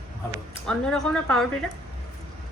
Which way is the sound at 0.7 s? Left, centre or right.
Centre.